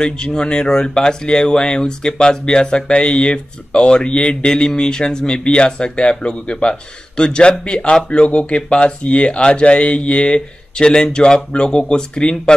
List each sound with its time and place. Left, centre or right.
0.0 s speech: left